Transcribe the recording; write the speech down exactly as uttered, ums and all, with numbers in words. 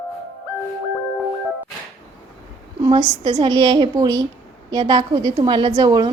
मस्त झाली आहे पोळी. या दाखवते तुम्हाला जवळून.